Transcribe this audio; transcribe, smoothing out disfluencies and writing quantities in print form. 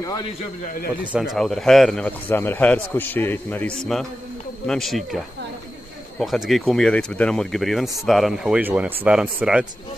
Wa txezzam ɛawed rḥar, niɣ ad txezzam rḥar s kulci aytma d yessma. Mamec igga. Waxxa tga ikumya da itbeddan ammu deg ibriden, ṣṣdara n leḥwayej, wa niɣ ṣṣdara n sselɛet.